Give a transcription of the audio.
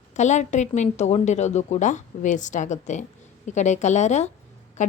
Colour treatment ತೊಗೊಂಡಿರೋದು ಕೂಡ waste ಆಗುತ್ತೆ. ಈ ಕಡೆ ಕಲರ್.